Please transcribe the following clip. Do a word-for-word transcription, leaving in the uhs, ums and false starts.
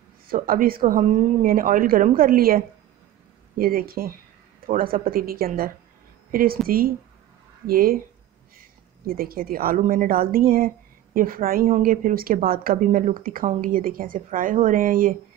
सो अभी इसको हम मैंने ऑयल गरम कर लिया है, ये देखिए थोड़ा सा पतीली के अंदर। फिर इसमें जी ये ये देखिए जी आलू मैंने डाल दिए हैं, ये फ्राई होंगे। फिर उसके बाद का भी मैं लुक दिखाऊंगी। ये देखें ऐसे फ्राई हो रहे हैं ये।